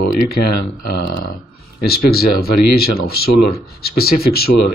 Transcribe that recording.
You can inspect the variation of solar, specific solar.